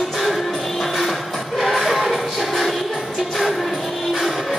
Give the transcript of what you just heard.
చూడుడి, లోకరక్షకుడి వచ్చి చూడుడి.